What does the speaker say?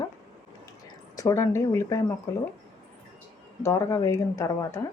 చూడండి, ఉల్లిపాయ ముక్కలు దోరగా వేగిన తర్వాత.